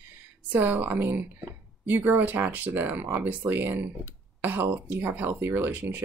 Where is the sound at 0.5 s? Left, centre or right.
Right.